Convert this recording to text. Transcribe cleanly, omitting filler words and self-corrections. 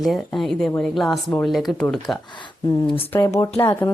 ഇതേപോലെ ഗ്ലാസ് ബൗളിലേക്ക് ഇട്ട് കൊടുക്കുക. സ്പ്രേ ബോട്ടിലാക്കുന്ന.